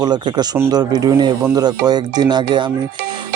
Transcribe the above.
একটা সুন্দর ভিডিও নিয়ে। বন্ধুরা, কয়েকদিন আগে আমি